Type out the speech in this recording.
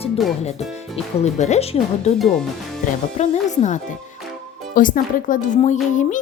Догляду, і коли береш його додому, треба про них знати. Ось, наприклад, в моєї